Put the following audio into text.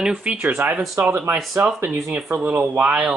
New features. I've installed it myself, been using it for a little while.